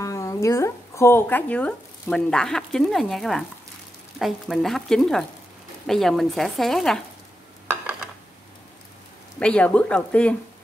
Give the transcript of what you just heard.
Dứa khô, cá dứa mình đã hấp chín rồi nha các bạn. Đây, mình đã hấp chín rồi. Bây giờ mình sẽ xé ra. Bây giờ bước đầu tiên.